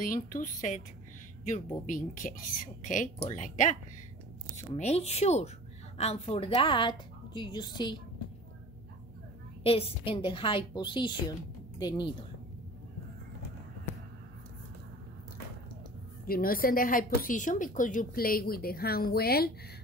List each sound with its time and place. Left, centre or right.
0.0 s a woman's voice: left
1.9 s a woman's voice: left
9.6 s a woman's voice: left
16.3 s a woman's voice: left